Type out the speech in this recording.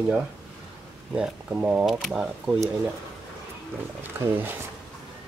នេះកមក្បាលអង្គុយអីនេះ OK។